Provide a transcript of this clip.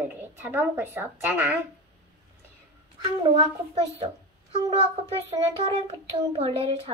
잡아먹을 수 없잖아. 황로와 코뿔소. 황로와 코뿔소는 털에 붙은 벌레를